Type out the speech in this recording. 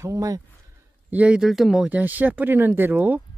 정말 이 아이들도 뭐 그냥 씨앗 뿌리는 대로.